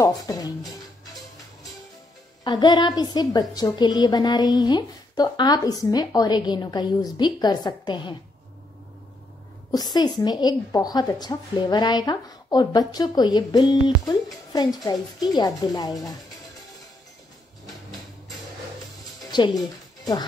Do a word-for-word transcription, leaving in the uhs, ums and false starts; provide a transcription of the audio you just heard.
Soft रहेंगे। अगर आप इसे बच्चों के लिए बना रही हैं तो आप इसमें ओरेगेनो का यूज़ भी कर सकते हैं, उससे इसमें एक बहुत अच्छा फ्लेवर आएगा और बच्चों को ये बिल्कुल फ्रेंच फ्राइज की याद दिलाएगा। चलिए तो।